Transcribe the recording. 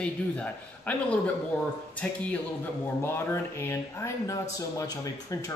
May do that. I'm a little bit more techie, a little bit more modern, and I'm not so much of a printer.